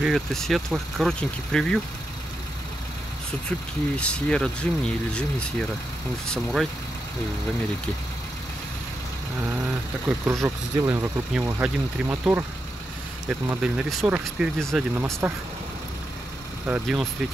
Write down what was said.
Привет из Сиэтла. Коротенький превью. Suzuki Sierra Jimny или Jimny Sierra. Он же Самурай в Америке. Такой кружок сделаем вокруг него. 1.3 мотор. Эта модель на рессорах спереди, сзади, на мостах. 93